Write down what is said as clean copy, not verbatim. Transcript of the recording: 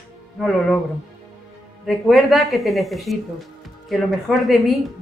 No lo logro. Recuerda que te necesito, que lo mejor de mí.